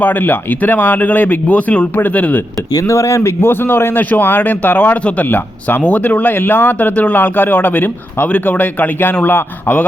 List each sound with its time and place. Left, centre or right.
0.0 s speech: left
2.7 s speech: left
3.4 s speech: left